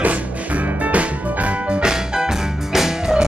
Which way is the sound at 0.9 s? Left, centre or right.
Right.